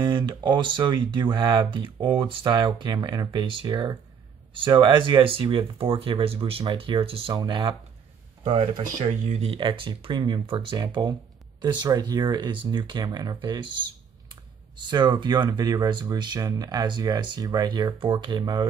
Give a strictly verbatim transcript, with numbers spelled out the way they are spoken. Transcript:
And also you do have the old style camera interface here. So as you guys see, we have the four K resolution right here. It's its own app. But if I show you the X E Premium, for example, this right here is new camera interface. So if you go into video resolution, as you guys see right here, four K mode.